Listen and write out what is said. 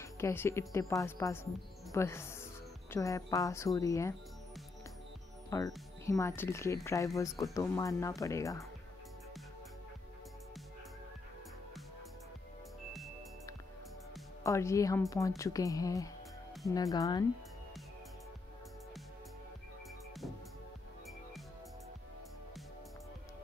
कैसे इतने पास पास बस जो है पास हो रही है। और हिमाचल के ड्राइवर्स को तो मानना पड़ेगा। और ये हम पहुंच चुके हैं नगान।